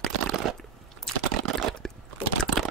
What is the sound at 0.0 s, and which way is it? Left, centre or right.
Crunch, right.